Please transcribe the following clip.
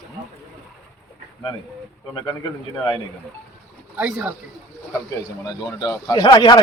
না নেই তো মেকানিক্যাল ইঞ্জিনিয়ার আয় নাই কেন? আইছে কালকে। কালকে আইছে, মানে যখন এটা।